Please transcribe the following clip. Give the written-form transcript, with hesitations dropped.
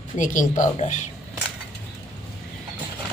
Baking powder.